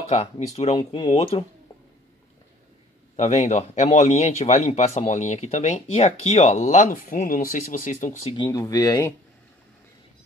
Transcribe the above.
Mistura um com o outro. Tá vendo, ó? É molinha, a gente vai limpar essa molinha aqui também. E aqui, ó, lá no fundo, não sei se vocês estão conseguindo ver aí.